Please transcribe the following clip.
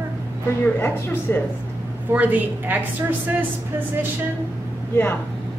For your exorcist. For the exorcist position? Yeah.